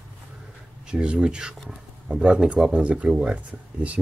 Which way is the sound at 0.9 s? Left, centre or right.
Centre.